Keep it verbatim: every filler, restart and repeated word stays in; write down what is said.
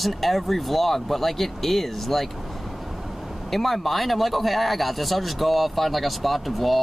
In every vlog, but like it is like in my mind I'm like, okay, I got this. I'll just go, I'll find like a spot to vlog.